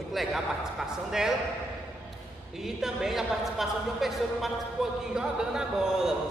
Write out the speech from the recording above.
Muito legal a participação dela. E também a participação de uma pessoa que participou aqui jogando a bola.